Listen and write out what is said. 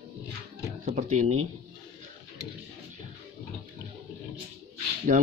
Seperti ini. Jangan